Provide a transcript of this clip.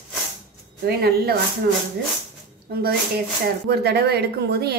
இப்போவே நல்ல வாசனை வருது, ரொம்பவே டேஸ்ட்டாக இருக்கும். ஒரு தடவை எடுக்கும்போது.